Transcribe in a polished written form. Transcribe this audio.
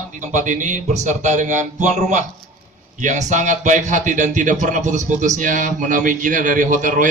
Di tempat ini berserta dengan tuan rumah yang sangat baik hati dan tidak pernah putus-putusnya menaungi kita dari Hotel Royal.